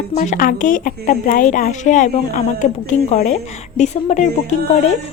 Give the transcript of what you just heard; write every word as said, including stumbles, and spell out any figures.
মাস আগেই একটা ব্রাইড আসে এবং আমাকে বুকিং করে, ডিসেম্বরের বুকিং করে।